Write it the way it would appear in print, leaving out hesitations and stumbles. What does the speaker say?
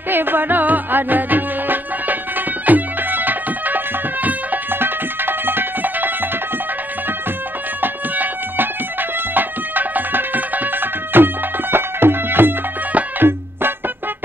ते बड़ो अनरिए।